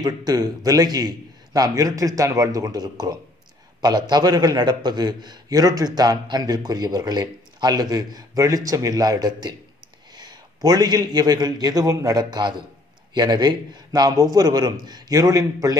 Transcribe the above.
விட்டு விலகி நாம் இருட்டில் தான் வாழ்ந்து கொண்டிருக்கிறோம். பல தவறுகள் நடப்பது இருட்டில் தான் அன்பிற்குரியவர்களே, அல்லது வெளிச்சம் இல்லா இடத்தில். ஒளியில் இவைகள் எதுவும் நடக்காது. எனவே நாம் ஒவ்வொருவரும் இருளின் பிள்ளை.